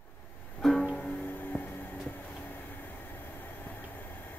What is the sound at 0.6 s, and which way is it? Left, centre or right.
Music, centre.